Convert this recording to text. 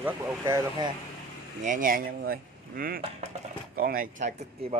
Rất là ok luôn ha, nhẹ nhàng nha mọi người. Ừ. Con này xài cực kỳ bền.